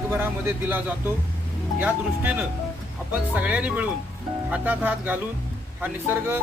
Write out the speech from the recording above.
जगभरामध्ये दिला जातो. या दृष्टीनं आपण सगळ्यांनी मिळून हातात हात घालून हा निसर्ग.